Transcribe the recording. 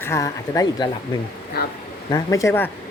คาอาจจะได้อีกระดับหนึ่ง ครับ นะไม่ใช่ว่า